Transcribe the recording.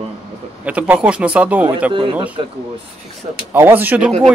Это похож на садовый такой нож. Как его, фиксатор. А у вас еще другой.